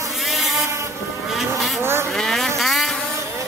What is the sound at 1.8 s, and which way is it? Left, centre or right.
Vehicle, right.